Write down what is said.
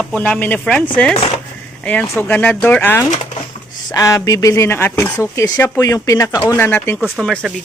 Po namin ni Francis. Ayan, so ganador ang bibili ng ating suki. Siya po yung pinakauna nating customer sa Big.